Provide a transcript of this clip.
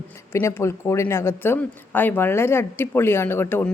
പിന്നെ പുൽക്കൂടിനകത്തും ആയി വളരെ അടിപൊളിയാണ് കേട്ടോ.